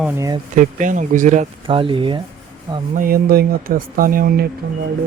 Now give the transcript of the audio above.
తెప్పాను గుజరాత్ థాలీ. అన్న ఏందో ఇంకా తెస్తానే ఉన్నట్టున్నాడు.